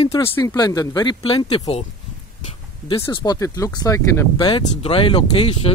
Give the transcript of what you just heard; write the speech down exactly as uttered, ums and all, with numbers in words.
Interesting plant and very plentiful. This is what it looks like in a bad, dry location.